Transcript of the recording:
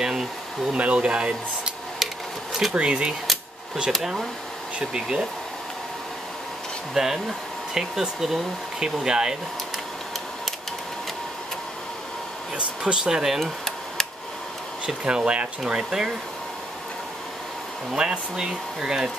Again, little metal guides. Super easy. Push it down, should be good. Then take this little cable guide, just push that in. Should kind of latch in right there. And lastly, you're going to